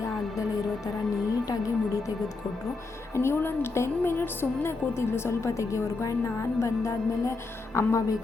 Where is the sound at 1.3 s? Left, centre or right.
Left.